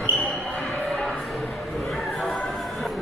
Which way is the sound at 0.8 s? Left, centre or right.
Centre.